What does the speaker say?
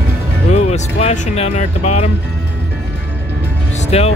Ooh, it was flashing down there at the bottom. Still.